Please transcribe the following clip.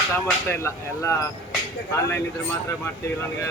ಸಾಮರ್ಥ್ಯ ಇಲ್ಲ. ಎಲ್ಲ ಆನ್ಲೈನ್ ಇದ್ರೆ ಮಾತ್ರ ಮಾಡ್ತೀವಿ, ಇಲ್ಲ.